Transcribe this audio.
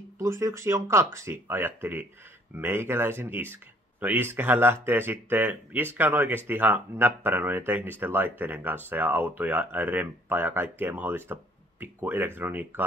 Plus 1 on 2, ajatteli meikäläisen iskä. No iskähän lähtee sitten, iskä on oikeasti ihan näppärä noiden teknisten laitteiden kanssa ja autoja, remppa ja kaikkea mahdollista pikku elektroniikkaa.